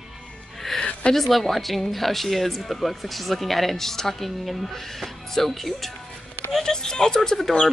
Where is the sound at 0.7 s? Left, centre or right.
Left.